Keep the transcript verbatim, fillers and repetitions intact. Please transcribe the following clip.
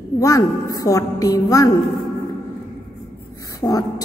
one, forty-one, forty.